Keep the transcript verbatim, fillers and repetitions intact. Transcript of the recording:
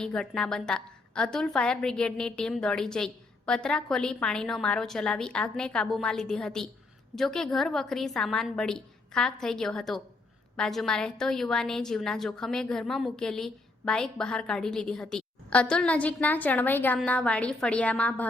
ઘટના બનતા Atul fire બ્રિગેડની team દોડી જઈ પતરા ખોલી પાણીનો મારો ચલાવી આગને કાબૂમાં લીધી હતી. જોકે ઘર વખરી સામાન બળી ખાખ થઈ ગયો હતો. બાજુમાં રહેતો યુવાને જીવના જોખમે ઘરમાં મૂકેલી બાઇક બહાર કાઢી લીધી હતી. અતુલ નજીકના ચણવઈ ગામના વાડી ફળિયામાં.